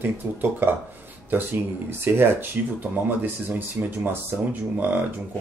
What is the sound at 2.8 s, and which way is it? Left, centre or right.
Speech, right.